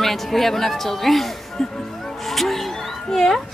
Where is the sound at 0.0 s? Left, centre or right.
Centre.